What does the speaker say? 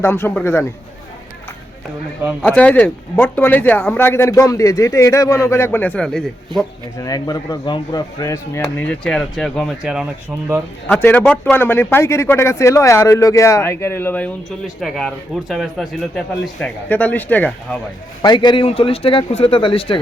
দাম সম্পর্কে জানি। আচ্ছা, এই যে বর্তমানে যে আমরা আগে জানি গম দিয়ে, যে এটা মনে করি একবার ন্যাচারাল, এই যে গম। দেখছেন, একবারে পুরো গম পুরো ফ্রেশ মিয়া, নিজের চেহারা চেহারা গমের চেহারা অনেক সুন্দর। আচ্ছা, এটা বর্তমানে মানে পাইকারি কত টাকা সেল হয় আর হইলো গিয়া? পাইকারি হলো ভাই 39 টাকা, আর খুচরা ব্যস্ত ছিল 43 টাকা। 43 টাকা। হ্যাঁ ভাই। পাইকারি 39 টাকা, খুচরা 43 টাকা।